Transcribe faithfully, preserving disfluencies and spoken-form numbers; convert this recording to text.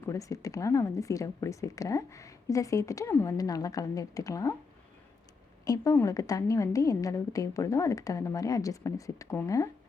கூட சேர்த்துக்கலாம். நான் வந்து சீரக பொடி சேர்க்குறேன். இதை சேர்த்துட்டு நம்ம வந்து நல்லா கலந்து எடுத்துக்கலாம். இப்போ உங்களுக்கு தண்ணி வந்து எந்த அளவுக்கு தேவைப்படுதோ அதுக்கு தகுந்த மாதிரி அட்ஜஸ்ட் பண்ணி சேர்த்துக்கோங்க.